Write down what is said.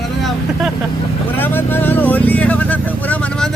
बुरा मत मनाना, होली है, वरना तो बुरा मनवा।